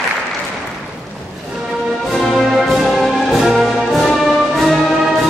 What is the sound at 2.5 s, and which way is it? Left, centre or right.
Music, centre.